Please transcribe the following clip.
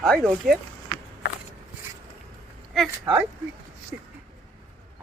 Hi, നോക്കിയേ. Hi.